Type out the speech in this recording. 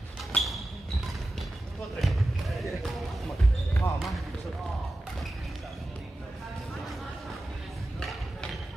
Oh man.